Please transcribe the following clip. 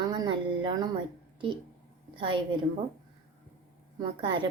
മാങ്ങ നല്ലോണം വറ്റി ഇതായി വരുമ്പോൾ നമുക്ക് അര.